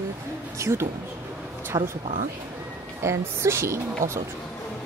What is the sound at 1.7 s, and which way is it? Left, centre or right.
Speech, right.